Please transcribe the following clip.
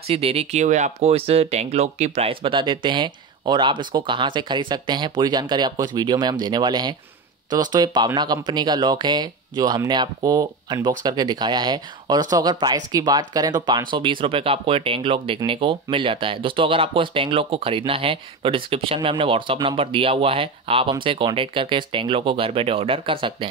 किसी देरी किए हुए आपको इस टैंक लॉक की प्राइस बता देते हैं और आप इसको कहां से खरीद सकते हैं, पूरी जानकारी आपको इस वीडियो में हम देने वाले हैं। तो दोस्तों ये पावना कंपनी का लॉक है जो हमने आपको अनबॉक्स करके दिखाया है। और दोस्तों अगर प्राइस की बात करें तो 520 रुपये का आपको ये टैंक लॉक देखने को मिल जाता है। दोस्तों अगर आपको इस टैंक लॉक को खरीदना है तो डिस्क्रिप्शन में हमने व्हाट्सअप नंबर दिया हुआ है, आप हमसे कॉन्टैक्ट करके इस टैंक लॉक को घर बैठे ऑर्डर कर सकते हैं।